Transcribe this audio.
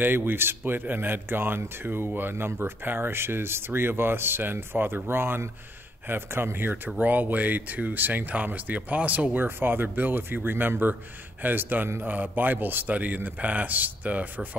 Today we've split and had gone to a number of parishes. Three of us and Father Ron have come here to Rahway to St. Thomas the Apostle, where Father Bill, if you remember, has done Bible study in the past for